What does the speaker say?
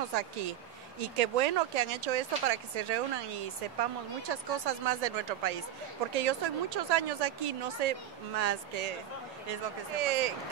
Aquí. Y qué bueno que han hecho esto para que se reúnan y sepamos muchas cosas más de nuestro país, porque yo estoy muchos años aquí, no sé más qué es lo que sé.